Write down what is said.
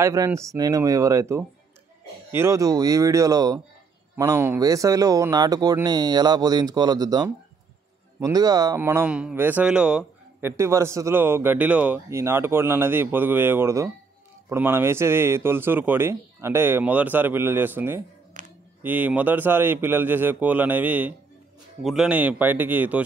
Hi friends, నేను మీ యువరైతు. ఈరోజు ఈ వీడియోలో మనం వేసవిలో నాటుకోడిని ఎలా పొదిగించుకోవాలో చూద్దాం. ముందుగా మనం వేసవిలో ఎట్టి పరిస్థితుల్లో గడ్డిలో ఈ నాటుకోడిని అనేది పొదుగు వేయకూడదు. ఇప్పుడు మనం వేసేది తొలిసూరు కోడి, అంటే మొదటిసారి పిల్లలు చేస్తుంది. ఈ మొదటిసారి పిల్లలు చేసే కోళ్ళు అనేవి గుడ్లని బయటికి.